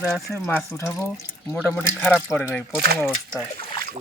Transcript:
আছে, মাছ উঠাবো। মোটামুটি খারাপ পড়ে নাই প্রথম অবস্থায়।